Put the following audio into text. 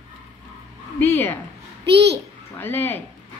Pear. Pear. Quả lê.